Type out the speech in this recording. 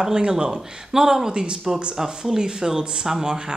Traveling Alone. Not all of these books are fully filled, some are